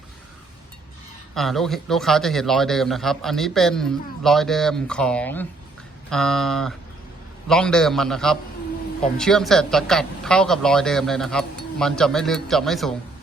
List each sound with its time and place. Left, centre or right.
1.4 s a man's voice: centre